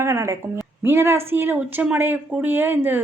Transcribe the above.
நடக்கும். மீனராசியில் உச்சமடையக்கூடிய இந்த